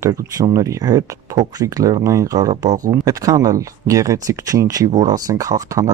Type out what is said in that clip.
տերությունների հետ փոքրիկ Լեռնային Ղարաբաղում։ Այդքան էլ գեղեցիկ չի, ինչի որ ասենք հաղթանակ։